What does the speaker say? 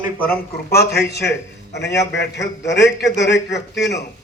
પરમ કૃપા થઈ છે અને અહીંયા બેઠેલ દરેકે દરેક વ્યક્તિનું.